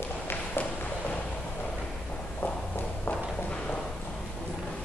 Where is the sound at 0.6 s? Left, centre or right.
Left.